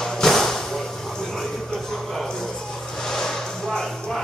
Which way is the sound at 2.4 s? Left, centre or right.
Centre.